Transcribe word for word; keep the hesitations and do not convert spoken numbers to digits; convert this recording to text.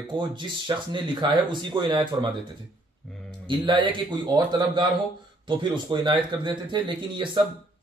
को जिस शख्स ने लिखा है उसी को इनायत फरमा देते थे। इल्ला यह कि कोई और तलबगार हो तो फिर उसको इनायत कर देते थे। लेकिन ये सब।